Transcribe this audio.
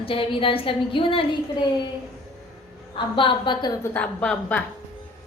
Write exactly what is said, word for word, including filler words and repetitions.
आमच्या ह्या विरांशला मी घेऊन आली इकडे. आब्बा आब्बा करत होता, आब्बा आब्बा.